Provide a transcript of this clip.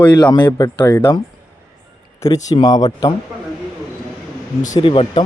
கோயில் அமையப்பெற்ற இடம் திருச்சி மாவட்டம் முசிறி வட்டம்.